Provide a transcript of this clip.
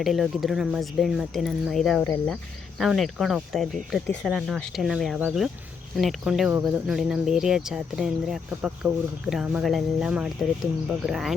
ಗಾಡೀಲಿ ಹೋಗಿದ್ರು ನಮ್ಮ ಹಸ್ಬೆಂಡ್ ಮತ್ತು ನನ್ನ ಮೈದ ಅವರೆಲ್ಲ. ನಾವು ನಡ್ಕೊಂಡು ಹೋಗ್ತಾಯಿದ್ವಿ. ಪ್ರತಿ ಸಲವೂ ಅಷ್ಟೇ, ನಾವು ಯಾವಾಗಲೂ ನಡ್ಕೊಂಡೇ ಹೋಗೋದು. ನೋಡಿ, ನಮ್ಮ ಏರಿಯಾ ಜಾತ್ರೆ ಅಂದರೆ ಅಕ್ಕಪಕ್ಕ ಊರು ಗ್ರಾಮಗಳೆಲ್ಲ ಮಾಡ್ತಾರೆ, ತುಂಬ ಗ್ರ್ಯಾಂಡ್.